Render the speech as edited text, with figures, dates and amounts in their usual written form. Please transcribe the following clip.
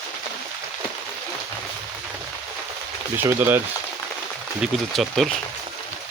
বিশ্ববিদ্যালয়ের লিকুইড চত্বর।